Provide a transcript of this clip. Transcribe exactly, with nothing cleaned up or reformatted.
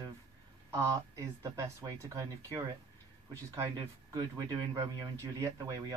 Art is the best way to kind of cure it, which is kind of good we're doing Romeo and Juliet the way we